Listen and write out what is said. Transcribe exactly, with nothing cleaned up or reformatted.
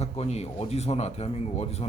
사건이 어디서나 대한민국 어디서나.